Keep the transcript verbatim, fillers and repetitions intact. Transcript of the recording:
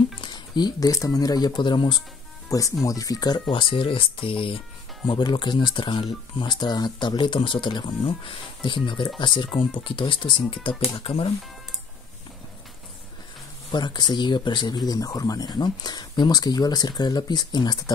Y de esta manera ya podremos pues modificar o hacer este mover lo que es nuestra, nuestra tableta o nuestro teléfono, ¿no? Déjenme ver, acerco un poquito esto sin que tape la cámara para que se llegue a percibir de mejor manera, ¿no? Vemos que yo al acercar el lápiz en la